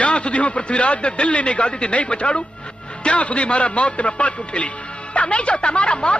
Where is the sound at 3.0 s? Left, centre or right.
Left.